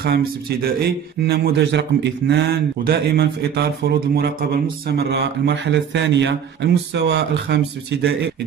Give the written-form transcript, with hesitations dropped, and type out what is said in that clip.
خامس ابتدائي، النموذج رقم 2، ودائما في إطار فروض المراقبة المستمرة المرحلة الثانية، المستوى الخامس ابتدائي.